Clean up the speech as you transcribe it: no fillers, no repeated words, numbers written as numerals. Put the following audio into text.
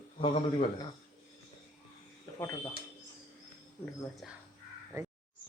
Block അമ്പലത്തിൽ പോലെ. Photo എടുത്തോ. ഉണ്ടെന്ന് വെച്ചാ.